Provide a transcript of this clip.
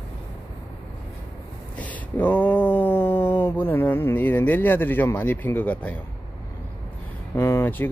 요번에는 이 넬리아들이 좀 많이 핀 것 같아요. 지금.